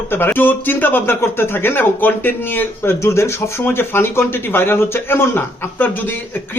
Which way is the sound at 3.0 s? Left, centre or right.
Left.